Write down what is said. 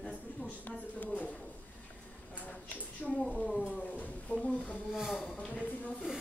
15 лютого 2016 року. В чому помилка була апеляційного суду?